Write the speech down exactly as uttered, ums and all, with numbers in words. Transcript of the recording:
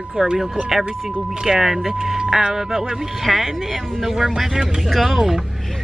Hardcore. We don't go every single weekend, um, but when we can, in the warm weather, we go.